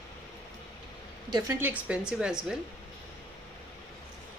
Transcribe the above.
Definitely expensive as well.